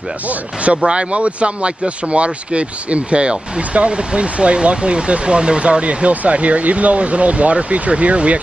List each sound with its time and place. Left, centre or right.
0.3 s speech: right